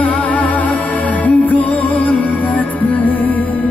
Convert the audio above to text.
Guldet blev.